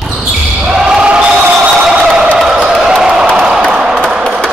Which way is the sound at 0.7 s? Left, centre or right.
Centre.